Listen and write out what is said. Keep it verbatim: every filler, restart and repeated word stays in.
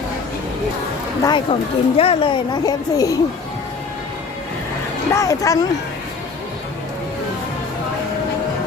ได้ของกินเยอะเลยนะ K F C ได้ทั้ง